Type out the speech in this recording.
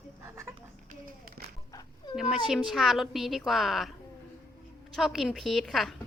เดี๋ยวมาชิมชารสนี้ดีกว่า ชอบกินพีชค่ะ